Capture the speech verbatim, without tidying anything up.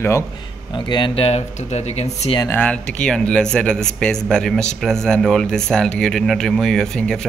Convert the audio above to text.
Lock. Okay, and after that you can see an alt key on the left side of the space bar. You must press and hold this alt key. You did not remove your finger from